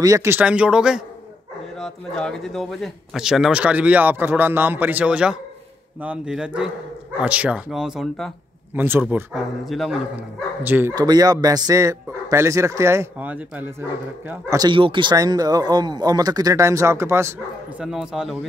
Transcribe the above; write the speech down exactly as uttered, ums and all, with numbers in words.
भैया किस टाइम जोड़ोगे? ये रात में जाके जी दो बजे। अच्छा नमस्कार जी भैया, आपका थोड़ा नाम परिचय हो जा। नाम धीरज जी। अच्छा। गांव सोंटा, मंसूरपुर। हाँ, जिला मुजफ्फरनगर। जी तो भैया भैंस से पहले से रखते आए? हाँ जी पहले से रख रखे। अच्छा यो किस टाइम मतलब कितने टाइम से आपके पास? इसे नौ साल हो गए।